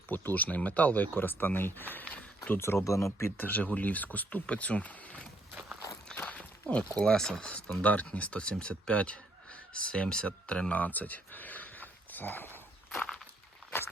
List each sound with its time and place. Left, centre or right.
0.1 s speech: left
1.9 s a sound: left
2.6 s speech: left
3.3 s speech: left
4.4 s speech: left
6.1 s walk: left
7.0 s speech: centre
7.8 s speech: left